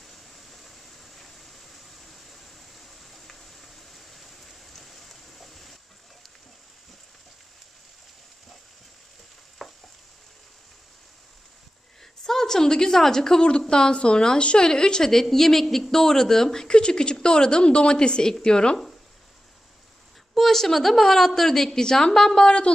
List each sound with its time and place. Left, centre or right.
0.0 s a sound: centre
9.6 s frying: centre
12.0 s a woman's voice: centre
13.4 s a woman's voice: left
20.3 s a woman's voice: centre; by 22.7 s left